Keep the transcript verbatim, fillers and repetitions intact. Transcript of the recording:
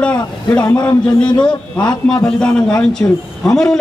ఇక్కడ అమరం చెందిండ్రు, ఆత్మ బలిదానం గావించారు. అమరులు.